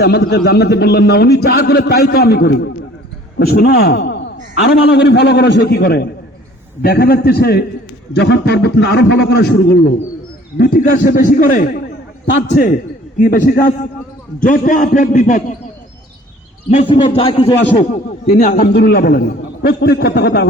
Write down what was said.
আমাদেরকে জান্নাতে বললেন না, উনি যা করে তাই তো আমি করি। শোনো, আরো ভালো করে ফলো করো, সে কি করে। দেখা যাচ্ছে সে যখন পরবর্তীতে আরো ফলো করা শুরু করলো, দুটি কাজ সে বেশি করে পাচ্ছে। কি বেশি কাজ? যত আপদ বিপদ মুসিবত যা কিছু আসুক, তিনি আলহামদুলিল্লাহ বলেন। প্রত্যেক কথা কথা।